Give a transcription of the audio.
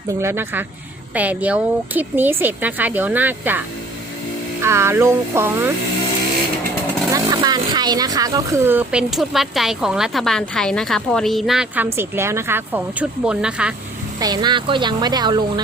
หนึ่งแล้วนะคะ แต่เดี๋ยวคลิปนี้เสร็จนะคะ เดี๋ยวนาคจะ ลงของ รัฐบาลไทยนะคะ ก็คือเป็นชุดวัดใจของรัฐบาลไทยนะคะ พอดีนาคทำเสร็จแล้วนะคะ ของชุดบนนะคะ แต่นาคก็ยังไม่ได้เอาลงนะ